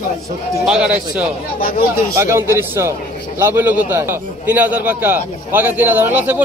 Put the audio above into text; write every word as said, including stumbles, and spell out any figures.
পাকা আড়াইশো, পাকা উনত্রিশশো, লাভ হইল কোথায়? তিন হাজার পাকা, পাকা তিন হাজার লসে।